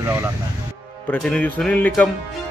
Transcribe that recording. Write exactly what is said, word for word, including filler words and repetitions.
जावं लागणार. प्रतिनिधी सुनील निकम.